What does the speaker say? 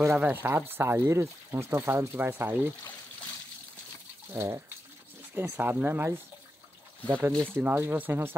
Foram avexados, saíram, uns estão falando que vai sair. É, quem sabe, né? Mas dependesse de nós, vocês não sabem.